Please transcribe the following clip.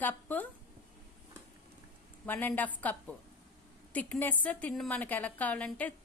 Cup 1.5 cup thickness తిన్ను మనకు ఎలా కావాలంటే.